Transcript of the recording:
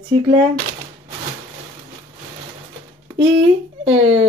Chicle. Y